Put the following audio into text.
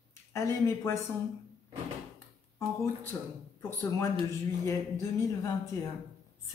Allez mes poissons, en route pour ce mois de juillet 2021.